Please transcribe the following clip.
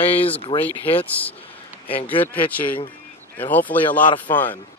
Plays, great hits, and good pitching, and hopefully a lot of fun.